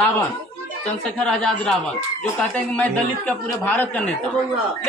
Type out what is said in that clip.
रावण, चंद्रशेखर आजाद रावण, जो कहते हैं कि मैं दलित का पूरे भारत का नेता हूँ।